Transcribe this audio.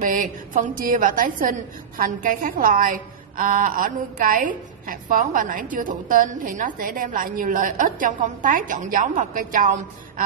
Biệt, phân chia và tái sinh thành cây khác loài. Ở nuôi cấy, hạt phấn và noãn chưa thụ tinh thì nó sẽ đem lại nhiều lợi ích trong công tác chọn giống và cây trồng.